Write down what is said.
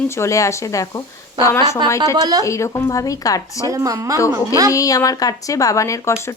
চলে আসে দেখো। তো আমার সময়টা এইরকমভাবেই কাটছে, তো ওকে নিয়েই আমার কাটছে। বাবানের কষ্ট।